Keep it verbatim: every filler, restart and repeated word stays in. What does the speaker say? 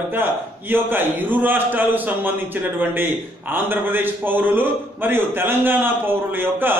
ఈ యొక్క ఇరు రాష్ట్రాలకు సంబంధించినటువంటి ఆంధ్రప్రదేశ్ పౌరులు మరియు తెలంగాణ పౌరుల యొక్క.